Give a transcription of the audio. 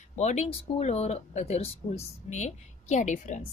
Boarding school और other schools में क्या डिफरेंस।